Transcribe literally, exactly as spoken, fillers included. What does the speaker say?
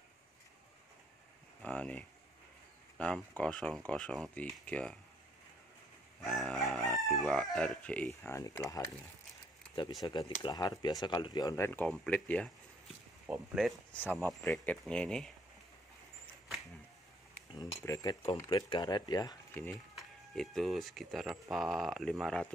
Nah, ini enam nol nol tiga, nah, dua R J I. Nah, ini kelaharnya. Kita bisa ganti kelahar. Biasa kalau di online komplit ya, komplit sama bracketnya ini. Hmm, bracket komplit karet ya. Ini itu sekitar apa lima ratus.